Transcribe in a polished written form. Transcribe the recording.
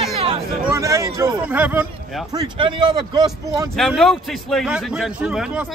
Or an angel from heaven preach any other gospel unto you. Now notice, ladies and gentlemen.